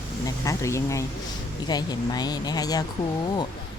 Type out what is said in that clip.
นะคะ หรือยังไงมีใครเห็นไหมนะคะยาคู